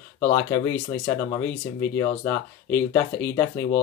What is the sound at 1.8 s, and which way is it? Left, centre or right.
Speech, centre.